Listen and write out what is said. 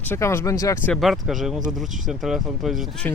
Czekam, aż będzie akcja Bartka, żeby móc odwrócić ten telefon, powiedzieć, że tu się